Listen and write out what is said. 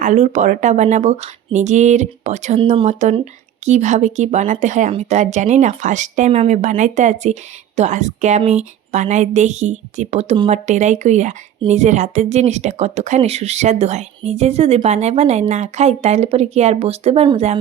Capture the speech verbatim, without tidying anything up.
আলুর পরোটা বানাবো নিজের পছন্দ মতন। কীভাবে কি বানাতে হয় আমি তো আর জানি না, ফার্স্ট টাইম আমি বানাইতে আছি। তো আজকে আমি বানাই দেখি যে প্রথমবার ট্রাই কইরা নিজের হাতের জিনিসটা কতখানি সুস্বাদু হয়। নিজে যদি বানায় বানায় না খাই তাহলে পরে কি আর বুঝতে পারবো যে আমি।